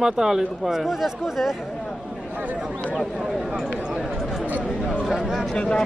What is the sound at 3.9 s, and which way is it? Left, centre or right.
Chatter, centre.